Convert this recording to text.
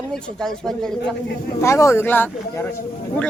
140 45चा काय भाव विकला? कुठला?